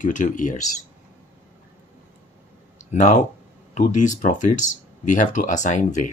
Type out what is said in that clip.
Years. Now to these profits we have to assign weight.